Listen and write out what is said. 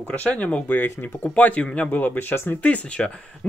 Украшения, мог бы я их не покупать, и у меня было бы сейчас не 1000,